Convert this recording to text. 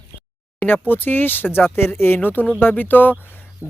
25 জাতের এই নতুন উদ্ভাবিত।